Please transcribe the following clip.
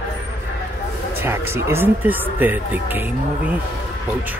Taxi. Isn't this the gay movie? Boat.